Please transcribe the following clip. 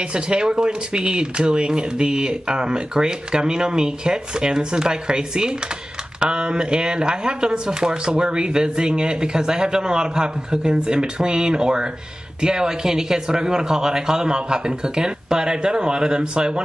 So today we're going to be doing the Grape Gummy no Mi kit, and this is by Kracie. And I have done this before, so we're revisiting it because I have done a lot of Popin' Cookins in between, or DIY candy kits, whatever you want to call it. I call them all Popin' Cookin', but I've done a lot of them, so I